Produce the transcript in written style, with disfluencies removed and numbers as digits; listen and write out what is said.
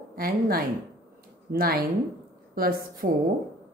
And 9. 9 plus 4.